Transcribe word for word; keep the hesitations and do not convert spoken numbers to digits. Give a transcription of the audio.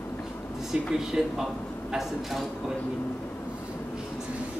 The secretion of acetylcholine.